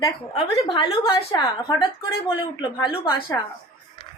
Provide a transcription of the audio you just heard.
দেখো, আর বলছে ভালোবাসা, হঠাৎ করে বলে উঠলো ভালোবাসা।